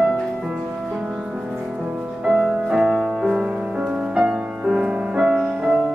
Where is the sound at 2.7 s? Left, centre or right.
Centre.